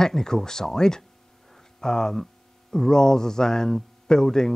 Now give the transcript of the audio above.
Technical side, rather than building.